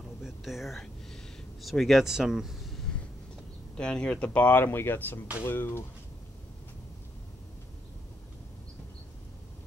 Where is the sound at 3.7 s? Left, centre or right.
Centre.